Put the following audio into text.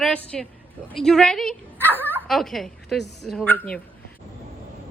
Нарешті. You ready? Окей, хтось зголоднів.